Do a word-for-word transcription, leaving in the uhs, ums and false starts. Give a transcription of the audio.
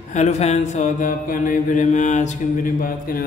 Hello friends, स्वागत है आपका नई वीडियो में। आज के वीडियो में बात करने।